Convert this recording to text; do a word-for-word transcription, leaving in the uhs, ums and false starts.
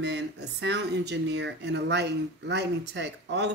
A sound engineer, and a lighting, lightning tech, all